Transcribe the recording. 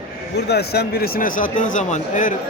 Burada sen birisine sattığın zaman eğer